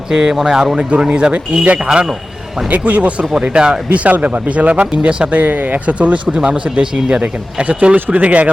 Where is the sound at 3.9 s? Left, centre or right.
Right.